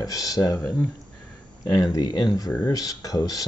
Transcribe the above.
7, and the inverse cosine.